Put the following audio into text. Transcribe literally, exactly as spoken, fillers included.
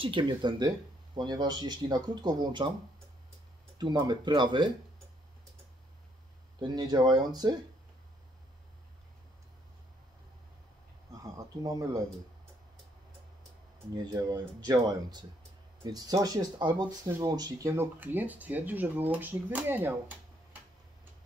Nie tędy, ponieważ jeśli na krótko włączam, tu mamy prawy, ten niedziałający. Aha, a tu mamy lewy, nie działający. Więc coś jest albo z tym wyłącznikiem, no klient twierdził, że wyłącznik wymieniał.